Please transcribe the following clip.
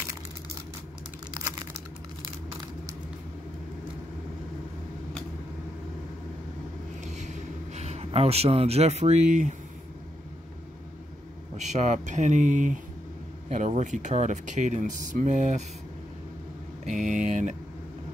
Alshon Jeffrey, Rashaad Penny, got a rookie card of Caden Smith, and